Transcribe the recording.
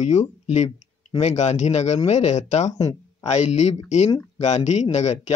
You live? मैं गांधीनगर में रहता हूँ। I live in Gandhinagar. क्या?